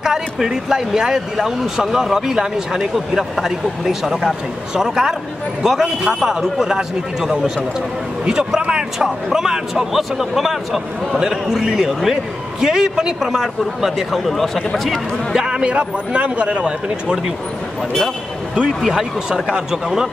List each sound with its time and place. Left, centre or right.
0.0 s speech: centre
15.3 s a man's voice: centre
18.7 s speech: centre